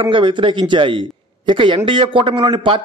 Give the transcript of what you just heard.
వ్యతిరేకించాయి. ఇక NDA కూటమిలోని party.